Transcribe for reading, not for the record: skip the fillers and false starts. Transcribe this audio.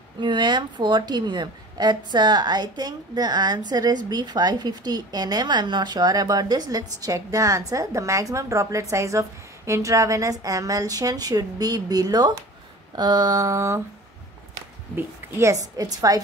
Mu 40 mu. It's I think the answer is B, 550 nm. I'm not sure about this. Let's check the answer. The maximum droplet size of intravenous emulsion should be below B. Yes, it's 5.